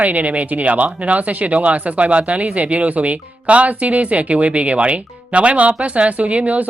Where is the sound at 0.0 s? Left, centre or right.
Right.